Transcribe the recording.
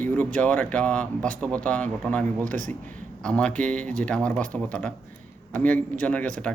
Europe যাওয়ার একটা বাস্তবতা ঘটনা আমি বলতেছি। আমাকে যেটা আমার বাস্তবতাটা, আমি একজনের কাছে টাকা।